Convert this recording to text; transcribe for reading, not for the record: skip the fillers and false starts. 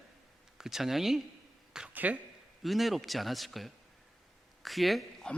그 찬양이 그렇게 은혜롭지 않았을 거예요. 그게.